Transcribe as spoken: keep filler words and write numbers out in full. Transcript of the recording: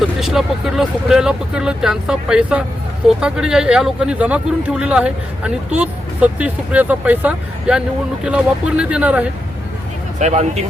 सतीशला पकडलं, सुप्रियाला पकडलं, त्यांचा पैसा स्वतःकडे या, या लोकांनी जमा करून ठेवलेला आहे आणि तोच सतीश सुप्रियाचा पैसा या निवडणुकीला वापरण्यात येणार आहे. साहेब, अंतिम.